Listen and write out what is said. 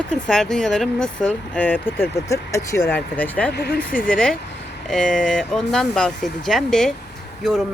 Bakın sardunyalarım nasıl pıtır pıtır açıyor arkadaşlar. Bugün sizlere ondan bahsedeceğim ve yorum.